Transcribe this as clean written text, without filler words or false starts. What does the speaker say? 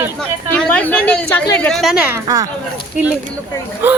ನಿಮ್ಮ boy friend chocolate ಬೇಕು ತಾನೆ? ಇಲ್ಲಿ.